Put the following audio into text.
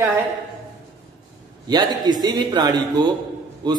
है? यदि किसी भी प्राणी को।